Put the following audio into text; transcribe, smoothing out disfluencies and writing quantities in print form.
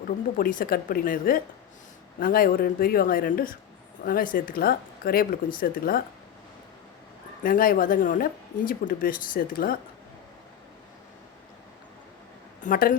ரொம்ப பொடிசாக கட் பண்ணிக்கணும். இது வெங்காயம் ஒரு ரெண்டு பெரிய வெங்காயம், ரெண்டு வெங்காயம் சேர்த்துக்கலாம். கறிவேப்பிலை கொஞ்சம் சேர்த்துக்கலாம். வெங்காயம் வதங்கினோடனே இஞ்சி பூண்டு பேஸ்ட்டு சேர்த்துக்கலாம். மட்டன்.